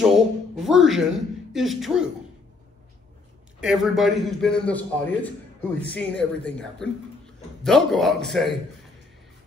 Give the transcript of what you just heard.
Version is true. Everybody who's been in this audience, who has seen everything happen, they'll go out and say,